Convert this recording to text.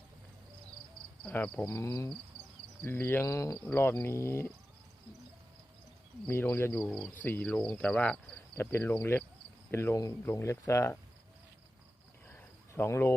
ผม เลี้ยงรอบนี้ มีโรงเรียนอยู่4โรงแต่ว่าจะเป็นโรงเล็กเป็นโรงเล็กซะ2โร